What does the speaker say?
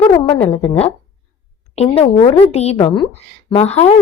ரொம்ப நல்லதுங்க. இந்த ஒரு தீபம் மகா.